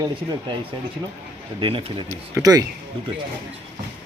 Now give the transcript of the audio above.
সাইডে ছিল, একটা এই সাইডে ছিল, ড্রেনে ফেলে দিয়েছে। দুটোই? দুটো ছিল।